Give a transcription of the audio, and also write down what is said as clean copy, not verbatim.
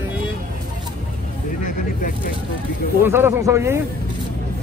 कौन सा समोसा भैया ये?